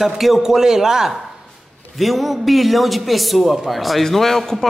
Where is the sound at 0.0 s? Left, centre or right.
Centre.